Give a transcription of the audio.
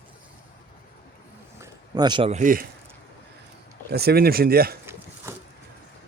Maşallah iyi. Ben sevindim şimdi ya.